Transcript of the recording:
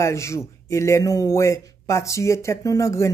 Jou. E lè nou wè, pa tiye tèt nou nan grenn.